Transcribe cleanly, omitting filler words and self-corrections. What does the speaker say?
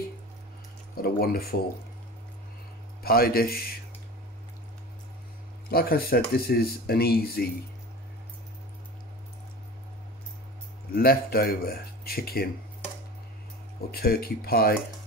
Got a wonderful pie dish. Like I said, this is an easy leftover chicken or turkey pie.